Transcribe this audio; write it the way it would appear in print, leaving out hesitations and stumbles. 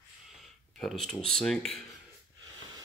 Pedestal sink.